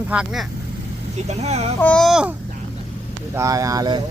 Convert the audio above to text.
ผักเนี่ย 4,500ครับ โอ้ ได้อาเลย